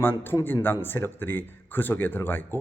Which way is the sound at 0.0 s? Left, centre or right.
Left.